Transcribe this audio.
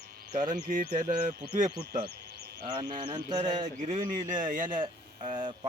कारण की त्याला फुटवे फुटतात आणि नंतर गिरवीन याला.